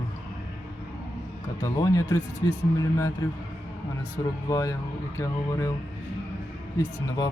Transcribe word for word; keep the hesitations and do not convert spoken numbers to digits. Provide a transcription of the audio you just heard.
Каталонія тридцять вісім міліметрів, а не сорок два, як я говорив. І стінова.